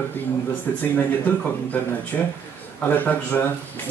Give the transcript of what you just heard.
Inwestycyjne nie tylko w internecie, ale także.